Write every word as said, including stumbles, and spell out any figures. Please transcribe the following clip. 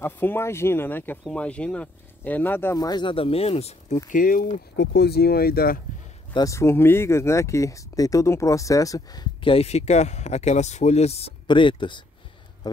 A fumagina, né? Que a fumagina é nada mais, nada menos do que o cocôzinho aí da, das formigas, né? Que tem todo um processo que aí fica aquelas folhas pretas. Tá